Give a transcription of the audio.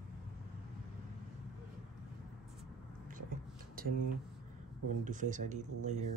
Okay, continue. We're gonna do Face ID later.